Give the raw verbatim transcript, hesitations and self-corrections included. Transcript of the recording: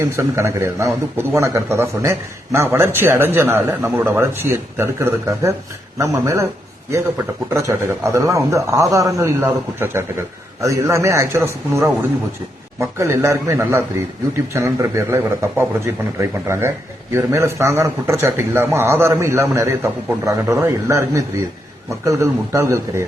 கணக்கு கிடையாது. நான் வந்து பொதுவான கருத்தை தான் சொன்னேன். நான் வளர்ச்சி அடைஞ்சனால நம்மளோட வளர்ச்சியை தடுக்கிறதுக்காக நம்ம மேல ஏகப்பட்ட குற்றச்சாட்டுகள், அதெல்லாம் வந்து ஆதாரங்கள் இல்லாத குற்றச்சாட்டுகள், அது எல்லாமே ஆக்சுவலா சுக்குநூறா ஒடிஞ்சு போச்சு. மக்கள் எல்லாருக்குமே நல்லா தெரியுது. யூடியூப் சேனல்ன்ற பேர்ல இவரை தப்பா ப்ரொஜெக்ட் பண்ண ட்ரை பண்றாங்க. இவர் மேல ஸ்ட்ராங்கான குற்றச்சாட்டு இல்லாம, ஆதாரமே இல்லாம நிறைய தப்பு பண்றாங்கன்றதெல்லாம் எல்லாருக்குமே தெரியுது. மக்கள்கள் முட்டாள்கள் கிடையாது.